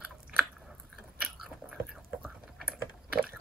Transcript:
(no speech)